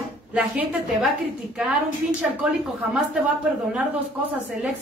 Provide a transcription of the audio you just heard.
La gente te va a criticar, un pinche alcohólico jamás te va a perdonar dos cosas, el éxito.